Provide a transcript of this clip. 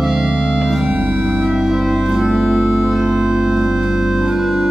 (no speech)